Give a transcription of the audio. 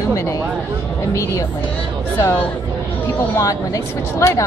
Illuminate immediately. So people want, when they switch the light on,